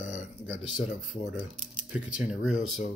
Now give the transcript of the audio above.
Got the setup for the Picatinny rail. So